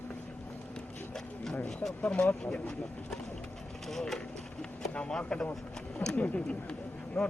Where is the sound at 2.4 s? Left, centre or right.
Left.